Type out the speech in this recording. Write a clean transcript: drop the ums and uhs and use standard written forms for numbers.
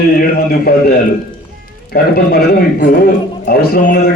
7 మంది ఉపాధ్యాయులు. కాకపోతే మరి ఇప్పుడు అవసరం ఉన్న.